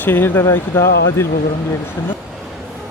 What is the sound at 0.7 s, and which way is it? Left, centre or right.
Speech, left.